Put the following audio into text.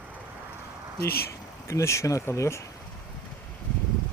İş güneş ışığına kalıyor.